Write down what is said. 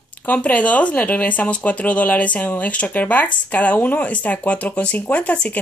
Compre dos, le regresamos $4 en Extra Care Bucks. Cada uno está a 4.50, así que